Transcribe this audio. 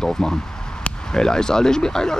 Drauf machen. Ey, da ist alles.